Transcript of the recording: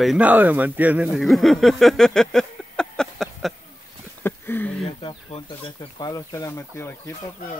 Peinado se mantiene, le digo. Y estas puntas de este palo usted la ha metido aquí, papi.